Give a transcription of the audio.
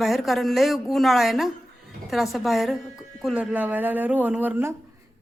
बाहेर, कारण लय उन्हाळा आहे ना, तर असं बाहेर कूलर लावायला लागला रोहनवरनं.